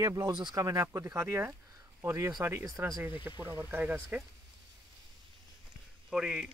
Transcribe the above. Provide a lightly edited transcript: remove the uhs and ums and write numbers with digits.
ये ब्लाउज इसका मैंने आपको दिखा दिया है। और ये साड़ी इस तरह से ये देखिए पूरा वर्क आएगा इसके, थोड़ी।